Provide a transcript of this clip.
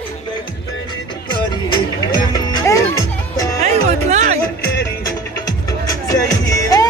أيوه اطلعي.